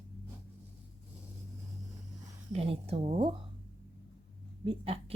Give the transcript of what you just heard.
Ganito. Biakin.